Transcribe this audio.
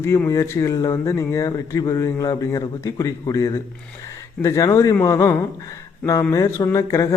புதிய முயற்சிகளில் வந்து நீங்கள் வெற்றி பெறுவீங்களா அப்படிங்கிறத பற்றி குறிக்கக்கூடியது. இந்த ஜனவரி மாதம் நான் மேற் சொன்ன கிரக